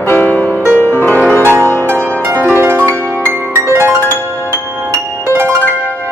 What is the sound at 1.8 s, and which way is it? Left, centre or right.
Music, right.